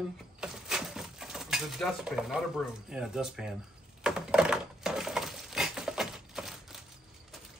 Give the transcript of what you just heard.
It's a dustpan, not a broom. Yeah, dustpan.